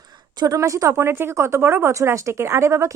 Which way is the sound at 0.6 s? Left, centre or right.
Right.